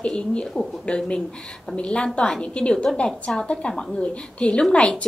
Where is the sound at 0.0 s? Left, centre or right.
Centre.